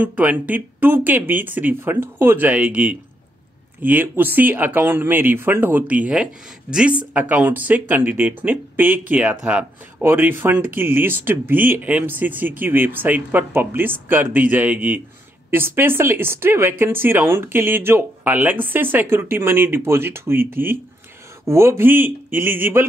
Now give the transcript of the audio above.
22 के बीच रिफंड हो जाएगी। ये उसी अकाउंट में रिफंड होती है जिस अकाउंट से कैंडिडेट ने पे किया था और रिफंड की लिस्ट भी एमसीसी की वेबसाइट पर पब्लिश कर दी जाएगी। Special stray vacancy round के लिए जो अलग से security money deposit हुई थी वो भी एलिजिबल।